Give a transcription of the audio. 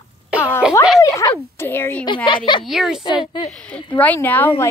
Why? How dare you, Maddie? You're so... Right now, like.